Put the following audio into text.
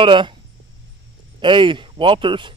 A. Walters.